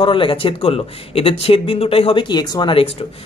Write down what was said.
সরলরেখা ছেদ করলো, এদের ছেদ বিন্দুটাই হবে কি x1 আর x2।